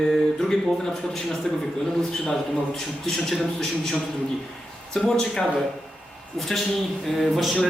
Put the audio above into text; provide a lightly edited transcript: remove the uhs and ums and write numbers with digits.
Drugiej połowy na przykład XVIII wieku. One były w sprzedaży, to był 1782. Co było ciekawe, ówcześni właściciele